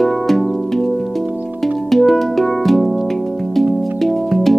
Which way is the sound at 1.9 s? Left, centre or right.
Centre.